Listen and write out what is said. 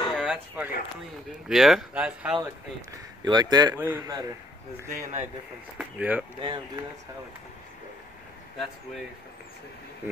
Yeah, that's fucking clean, dude. Yeah? That's hella clean. You like that? Way better. There's day and night difference. Yep. Damn, dude, that's hella clean. That's way fucking sick, dude.